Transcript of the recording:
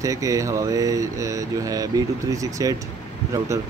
थे कि हुआवेई जो है B2368 router.